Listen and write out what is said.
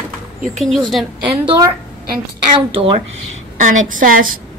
You can use them indoor and outdoor, and it says